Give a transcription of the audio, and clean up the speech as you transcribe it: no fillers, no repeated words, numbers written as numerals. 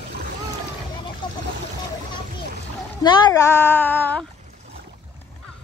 Nara!